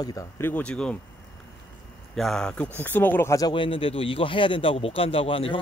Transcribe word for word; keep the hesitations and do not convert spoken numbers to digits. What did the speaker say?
대박이다. 그리고 지금 야, 그 국수 먹으러 가자고 했는데도 이거 해야 된다고 못 간다고 하는 형.